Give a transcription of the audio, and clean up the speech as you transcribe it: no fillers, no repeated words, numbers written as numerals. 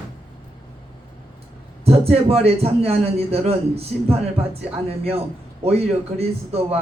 첫째 부활에 참여하는 이들은 심판을 받지 않으며 오히려 그리스도와